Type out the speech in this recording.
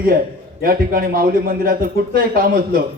आहे. या ठिकाणी माऊली मंदिराचं कुठचंही काम असलं.